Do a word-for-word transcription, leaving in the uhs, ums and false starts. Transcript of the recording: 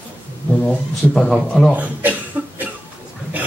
Non, non, c'est pas grave. Alors.